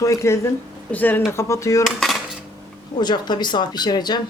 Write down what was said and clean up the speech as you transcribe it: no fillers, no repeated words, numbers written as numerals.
Su ekledim. Üzerini kapatıyorum. Ocakta bir saat pişireceğim.